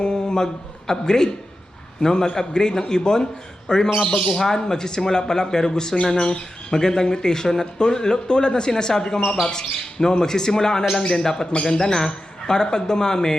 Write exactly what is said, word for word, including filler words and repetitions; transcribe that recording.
Mag-upgrade, no, mag-upgrade ng ibon or yung mga baguhan, magsisimula pa lang pero gusto na ng magandang mutation na tul- tulad ng sinasabi ko, mga paps, no, magsisimula ka na lang din, dapat maganda na para pag dumami.